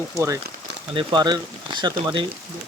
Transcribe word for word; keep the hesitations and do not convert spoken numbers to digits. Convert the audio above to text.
উপরে, মানে পাড়ের সাথে মানে।